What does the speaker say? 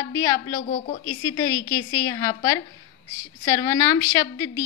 भी आप लोगों को इसी तरीके से यहाँ पर सर्वनाम शब्द।